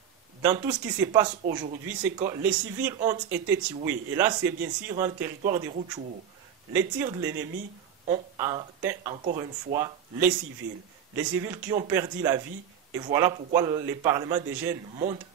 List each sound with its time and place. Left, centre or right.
0.4 s speech: centre
6.7 s speech: centre
9.8 s speech: centre